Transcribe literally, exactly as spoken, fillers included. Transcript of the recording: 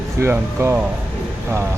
เครื่องก็ อ่า